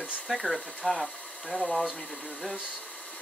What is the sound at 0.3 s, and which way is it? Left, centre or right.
Speech, centre.